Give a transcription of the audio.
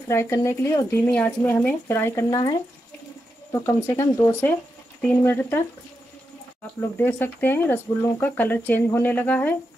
Fry करने के लिए, और धीमी आंच में हमें फ्राई करना है। तो कम से कम 2 से 3 मिनट तक। आप लोग देख सकते हैं रसगुल्लों का कलर चेंज होने लगा है।